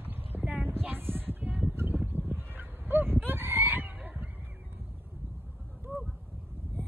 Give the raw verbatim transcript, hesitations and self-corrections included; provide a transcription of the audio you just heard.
Then yes.